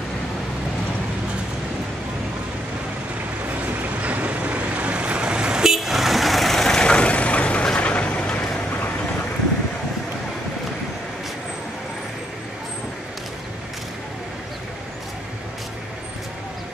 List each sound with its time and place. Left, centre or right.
4.0 s vehicle: right; by 8.5 s centre